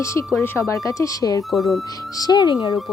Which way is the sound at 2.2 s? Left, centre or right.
Left.